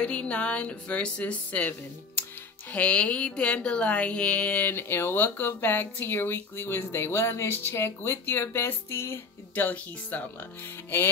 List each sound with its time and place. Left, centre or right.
0.0 s speech: centre